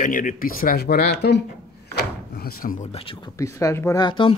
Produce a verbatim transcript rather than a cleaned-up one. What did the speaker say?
Gyönyörű pisztrás barátom. Az nem volt becsukva, pisztrás barátom.